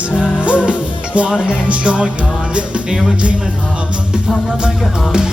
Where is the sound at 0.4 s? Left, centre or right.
Right.